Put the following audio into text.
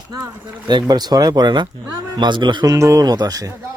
একবার ছড়াই পড়ে না, মাছগুলো সুন্দর মতো আসে।